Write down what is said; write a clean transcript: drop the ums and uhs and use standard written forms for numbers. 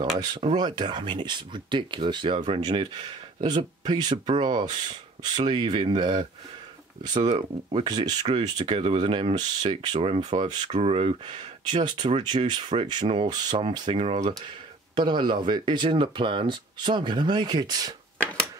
Nice. Right down, I mean, it's ridiculously over-engineered. There's a piece of brass sleeve in there so that, because it screws together with an M6 or M5 screw, just to reduce friction or something or other. But I love it. It's in the plans, so I'm going to make it.